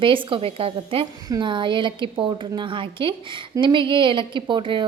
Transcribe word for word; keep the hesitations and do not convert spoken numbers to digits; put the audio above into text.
ಬೇಯಿಸ್ಕೋಬೇಕಾಗತ್ತೆ. ಏಲಕ್ಕಿ ಪೌಡ್ರನ್ನ ಹಾಕಿ, ನಿಮಗೆ ಏಲಕ್ಕಿ ಪೌಡ್ರ್.